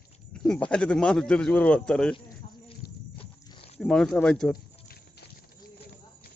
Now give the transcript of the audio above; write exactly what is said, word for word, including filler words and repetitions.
বাইরে তো মানুষ শুরু রে, মানুষ না বাইচত।